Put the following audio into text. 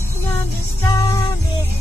And understand it.